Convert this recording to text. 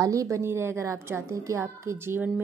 बनी रहे, अगर आप चाहते हैं कि आपके जीवन में।